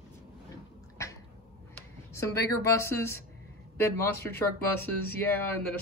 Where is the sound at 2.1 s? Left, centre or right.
Centre.